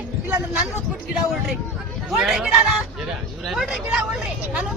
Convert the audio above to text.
ಇಲ್ಲಾಂದ್ರೆ ನನ್ನ ಹೊತ್ಬಿಟ್ಟು ಗಿಡ ಉಳ್ರಿ. ಉಳ್ರಿ ಗಿಡನ, ಉಳ್ರಿ ಗಿಡ ಉಳ್ರಿ. ನಾನು.